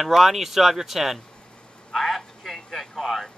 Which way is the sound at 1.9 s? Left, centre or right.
Centre.